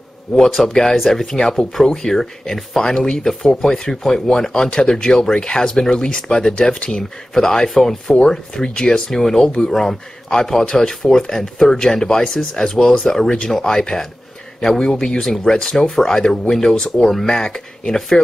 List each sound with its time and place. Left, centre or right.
0.5 s speech: centre
7.6 s speech: centre
8.2 s speech: centre
17.0 s speech: centre
17.3 s speech: centre